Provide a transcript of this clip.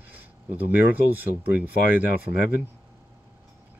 He'll do miracles. He'll bring fire down from heaven.